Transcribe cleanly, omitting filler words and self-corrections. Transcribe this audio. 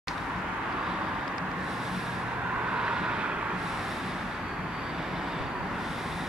(no speech)